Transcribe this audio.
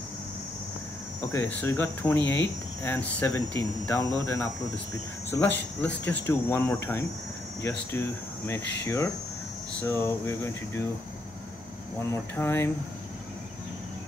Okay, so you got 28 and 17 download and upload speed. So let's just do one more time just to make sure. So we're going to do one more time.